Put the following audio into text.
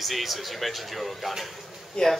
Diseases. You mentioned you're organic. Yeah.